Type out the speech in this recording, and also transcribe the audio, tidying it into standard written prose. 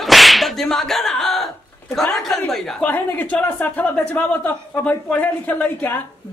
त दिमाग ना करा खल बैरा। कहे ना कि चला साथवा बेचबाबो तो अब भाई पढ़े लिखे लइका।